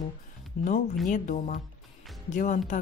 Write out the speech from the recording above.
но вне дома. Делан.